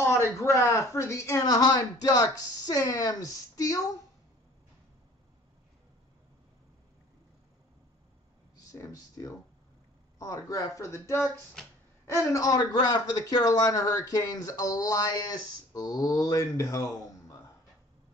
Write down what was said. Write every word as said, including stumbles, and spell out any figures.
Autograph for the Anaheim Ducks, Sam Steel. Sam Steel. Autograph for the Ducks. And an autograph for the Carolina Hurricanes, Elias Lindholm.